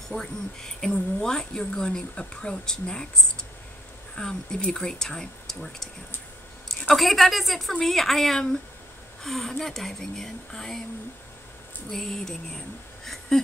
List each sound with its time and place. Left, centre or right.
0.1 s a woman's voice: centre
11.9 s speech: centre